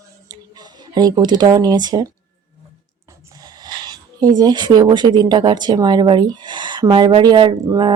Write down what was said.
আর এই গতিটাও নিয়েছে। এই যে শুয়ে বসে দিনটা কাটছে মায়ের বাড়ি। মায়ের বাড়ি আর।